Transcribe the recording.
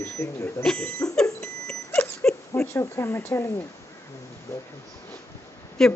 You stick to it, don't you? What's your camera telling you? Batteries. Your